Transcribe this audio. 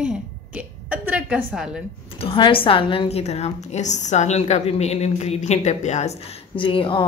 हैं कि अदरक का सालन। तो हर सालन की तरह इस सालन का भी मेन इंग्रेडिएंट है प्याज जी।